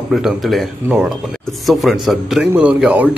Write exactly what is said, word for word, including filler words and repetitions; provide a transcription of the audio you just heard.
Update ಅಂತೇಳಿ ನೋಡೋಣ ಬನ್ನಿ. So friends, dream ಎಲೆವನ್ಗೆ all.